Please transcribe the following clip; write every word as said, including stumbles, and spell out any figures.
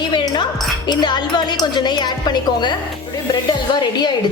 வேணும்னா இந்த அல்வாலேயே கொஞ்சம் நெய் ஆட் பண்ணிக்கோங்க. பிரெட் அல்வா ரெடி ஆயிடுச்சு.